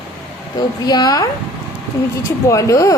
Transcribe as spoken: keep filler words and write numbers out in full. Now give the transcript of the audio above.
তো প্রিয়ান, তুমি কিছু বলো।